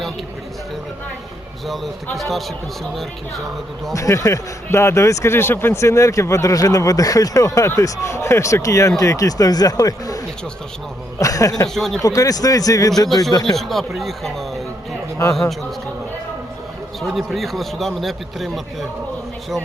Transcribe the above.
Киянки прихистили, взяли такі старші пенсіонерки, взяли додому. Да, да ви скажи, що пенсіонерки, бо дружина буде хвилюватись, що киянки якісь там взяли. Нічого страшного. Дружина сьогодні Покористуються і віддадуть. Дружина сьогодні сюди приїхала, і тут немає нічого не скривати. Сьогодні приїхала сюди мене підтримати в цьому.